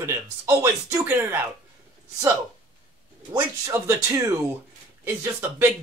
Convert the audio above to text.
Always duking it out. So, which of the two is just a big